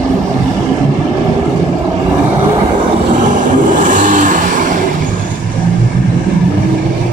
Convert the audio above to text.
(no speech)